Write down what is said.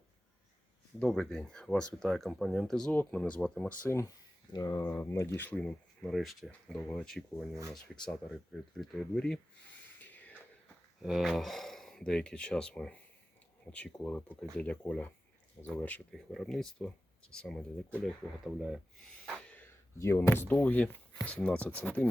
Добрий день, вас вітає компанія МТЗОК, мене звати Максим. Надійшли нарешті довгоочікувані у нас фіксатори при відкритої двері. Деякий час ми очікували, поки дядя Коля завершить їх виробництво. Це саме дядя Коля їх виготовляє. Є у нас довгі, 17 см.